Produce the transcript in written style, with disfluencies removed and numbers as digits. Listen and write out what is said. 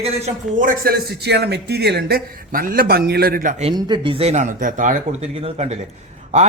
ഏകദേശം 4XL stitch ചെയ്യാനുള്ള material ഉണ്ട്. നല്ല ഭംഗിയുള്ള ഒരു എന്റെ ഡിസൈനാണ് താഴെ കൊടുത്തിരിക്കുന്നത്, കണ്ടില്ലേ? ആ.